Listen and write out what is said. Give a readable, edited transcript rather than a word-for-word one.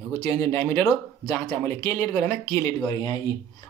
Change in diameter हो, जहाँ चाहिँ मैले के लेट गरेँ भन्दा के लेट गरेँ यहाँ। यी।